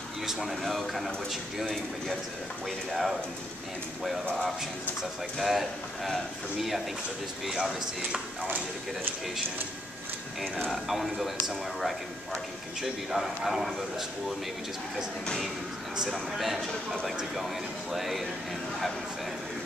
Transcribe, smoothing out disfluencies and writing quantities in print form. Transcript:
You just want to know kind of what you're doing, but you have to wait it out and weigh all the options and stuff like that. For me, I think it'll just be, obviously, I want to get a good education, and I want to go in somewhere where I can contribute. I don't want to go to a school maybe just because of the name and sit on the bench. I'd like to go in and play and have an effect.